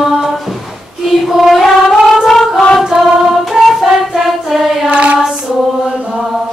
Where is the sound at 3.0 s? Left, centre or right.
Centre.